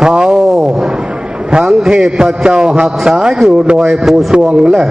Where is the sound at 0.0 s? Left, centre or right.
Right.